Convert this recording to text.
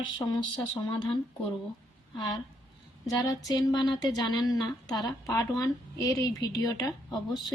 সমস্যা সমাধান করব। আর যারা চেন বানাতে জানেন না, তারা পার্ট 1 এর এই ভিডিওটা অবশ্যই।